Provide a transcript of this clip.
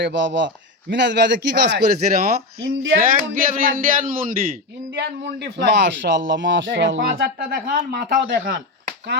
বাবা, মিনাজ ভাই কি কাজ করেছে রে? হ্যাঁ, ইন্ডিয়ান ইন্ডিয়ান মুন্ডি। ইন্ডিয়ান মুন্ডি। মাশাআল্লাহ মাশাআল্লাহ। পাঁচ আটটা দেখান, মাথাও দেখান।